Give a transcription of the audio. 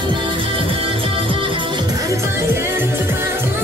말해봐, yeah, 느껴봐.